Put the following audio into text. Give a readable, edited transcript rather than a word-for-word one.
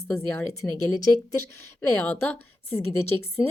Ziyaretine gelecektir veya da siz gideceksiniz.